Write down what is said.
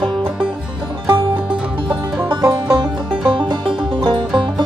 (no speech)